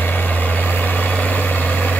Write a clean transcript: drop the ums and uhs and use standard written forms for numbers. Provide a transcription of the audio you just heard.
(no speech)